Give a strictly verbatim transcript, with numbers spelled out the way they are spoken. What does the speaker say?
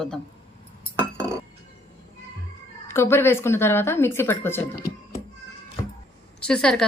చూద్దాం. కొబ్బరి వేసుకున్న తర్వాత మిక్సీ పట్టుకొచ్చేద్దాం. చూసారు కదా.